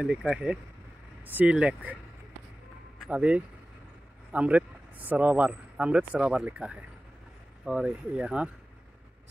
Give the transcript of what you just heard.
लिखा है सी लेक, अभी अमृत सरोवर, अमृत सरोवर लिखा है। और यहाँ।